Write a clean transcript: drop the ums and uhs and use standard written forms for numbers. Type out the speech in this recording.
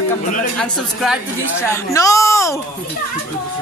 And subscribe to this channel. No!